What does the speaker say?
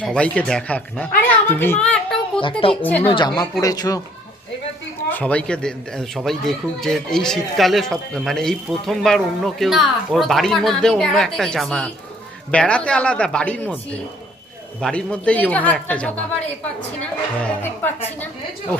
সবাইকে দেখাক না। আরে আমাকে তুমি মা একটাও করতে দিচ্ছে একটা অন্য না। জামা পরেছো, সবাইকে সবাই দেখুক যে এই শীতকালে সব মানে এই প্রথমবার অন্য কেউ না, ওর বাড়ির মধ্যে প্রথমবার না, আমি বেড়াতে অন্য একটা জামা, গেছি, বেড়াতে আলাদা, বাড়ির মধ্যেই এই যে অন্য একটা জামা। ঢোকাবার এ পাচ্ছি না, হ্যাঁ। পকেট পাচ্ছি না। ও।